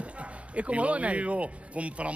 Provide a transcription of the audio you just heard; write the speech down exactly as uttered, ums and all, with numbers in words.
Es como Y lo Donald. Digo contra.